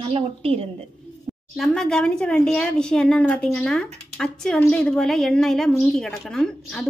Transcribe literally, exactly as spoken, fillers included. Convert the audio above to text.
நல்லா ஒட்டி இருந்து. நம்ம கவனிக்க வேண்டிய விஷயம் என்னன்னு பார்த்தீங்கன்னா, அச்சு வந்து இது போல் எண்ணெயில் முங்கி கிடக்கணும். அது.